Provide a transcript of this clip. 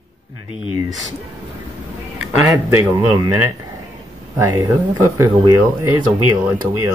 These. I had to take a little minute. Like, it looks like a wheel. It is a wheel. It's a wheel.